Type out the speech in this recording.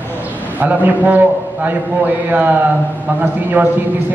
Alam niyo po, tayo po ay mga senior citizen.